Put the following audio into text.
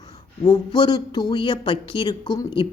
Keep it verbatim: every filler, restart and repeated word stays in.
ஒவ்வொரு தூய பக்கீருக்கும்.